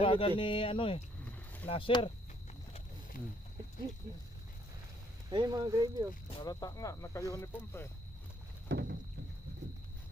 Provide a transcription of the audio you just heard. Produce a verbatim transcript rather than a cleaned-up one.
Bagal ni ano eh. Laser. Ay, mga gravy oh. Halata nga, naka-uniform pa eh.